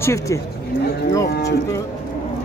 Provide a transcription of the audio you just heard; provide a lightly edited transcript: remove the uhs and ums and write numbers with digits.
Çifti. Yok, çifti.